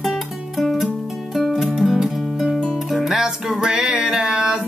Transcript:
They masquerade as